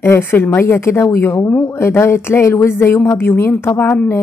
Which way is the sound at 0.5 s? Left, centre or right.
Left.